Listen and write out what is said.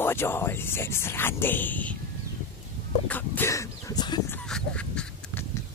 It's Randy.